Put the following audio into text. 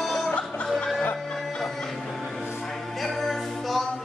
I never thought.